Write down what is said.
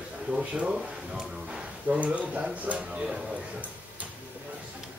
Do you want to show? No, no, no. Do you want a little dancer? No, no, no.